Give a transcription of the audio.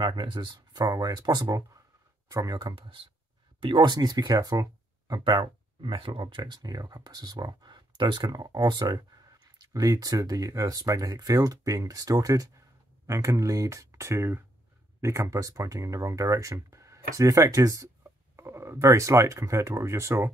Magnets as far away as possible from your compass. But you also need to be careful about metal objects near your compass as well. Those can also lead to the Earth's magnetic field being distorted and can lead to the compass pointing in the wrong direction. So the effect is very slight compared to what we just saw.